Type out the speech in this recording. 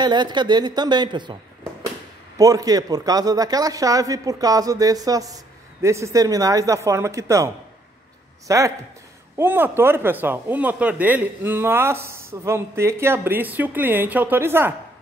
Elétrica dele também, pessoal. Por quê? Por causa daquela chave, por causa desses terminais da forma que estão. Certo? O motor, pessoal, o motor dele, nós vamos ter que abrir se o cliente autorizar.